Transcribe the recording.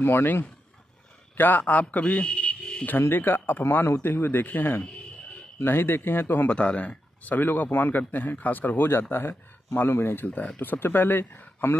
Morning. क्या आप कभी झंडे का अपमान होते हुए देखे हैं? नहीं देखे हैं तो हम बता रहे हैं। सभी लोग अपमान करते हैं, खासकर हो जाता है, मालूम भी नहीं चलता है। तो सबसे पहले हम।